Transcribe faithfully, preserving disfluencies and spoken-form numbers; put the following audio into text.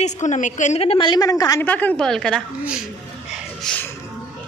తీసుకున్నాం ఎక్కువ, ఎందుకంటే మళ్ళీ మనం కాణిపాకం పోవాలి కదా.